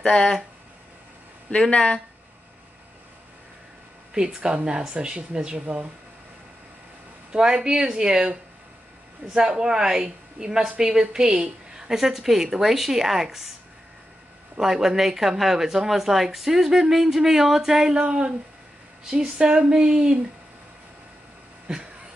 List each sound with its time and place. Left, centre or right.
0.1 s speech: centre
1.5 s speech: left
4.1 s a woman's voice: centre
7.3 s a woman's voice: centre
9.3 s a woman's voice: centre
14.6 s a woman's voice: centre
21.7 s a woman's voice: centre